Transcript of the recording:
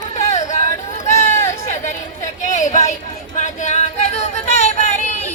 कुठं गाडू ग शेजारीन सखे बाई, माझं अंग दुखतंय बारी.